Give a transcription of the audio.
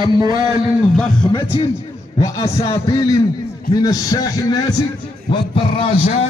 أموال ضخمة وأساطيل من الشاحنات والدراجات.